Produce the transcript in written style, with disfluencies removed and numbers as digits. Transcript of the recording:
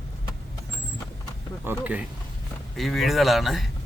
Okay, ഈ വീടുകളാണ്.